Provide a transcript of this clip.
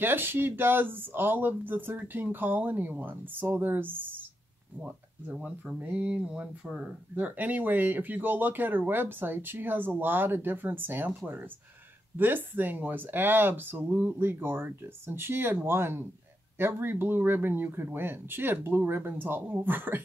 Guess she does all of the 13 colony ones. So there's one, is there one for Maine, one for there? Anyway, if you go look at her website, she has a lot of different samplers. This thing was absolutely gorgeous, and she had won every blue ribbon you could win. She had blue ribbons all over.